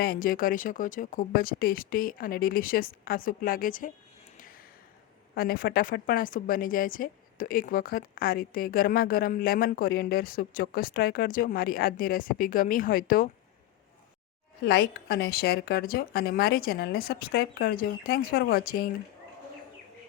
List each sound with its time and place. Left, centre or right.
0.0 s a woman's voice: left
4.4 s a sound: left
5.3 s a woman's voice: left
14.6 s a woman's voice: left